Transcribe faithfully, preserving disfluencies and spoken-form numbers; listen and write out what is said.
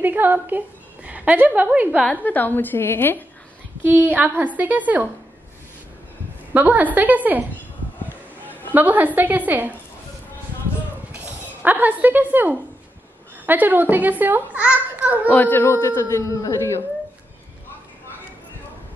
दिखाओ आपके। अच्छा बाबू एक बात बताओ मुझे कि आप हंसते कैसे हो? बाबू हंसते कैसे है? बाबू हंसते कैसे है? आप हंसते कैसे हो? अच्छा रोते कैसे हो? ओ अच्छा रोते तो दिन भर ही हो।